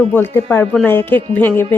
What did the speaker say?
বলতে পারবো না, এক এক ভেঙে।